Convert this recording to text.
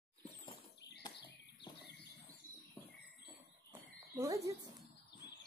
Молодец.